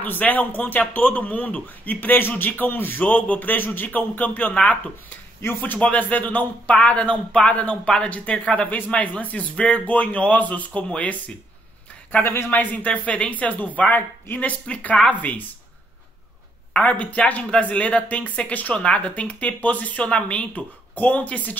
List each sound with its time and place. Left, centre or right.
0.0 s speech: left
3.0 s speech: left
5.4 s speech: left
5.8 s speech: left
12.2 s speech: left
12.5 s speech: left
16.8 s speech: left